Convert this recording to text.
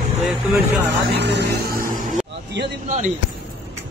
اک منٹ، اشارہ دیکھ، آدیاں دی بنانی اے۔